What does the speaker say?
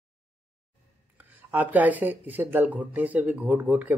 आप चाहे इसे दल घोटने से भी घोट घोट के।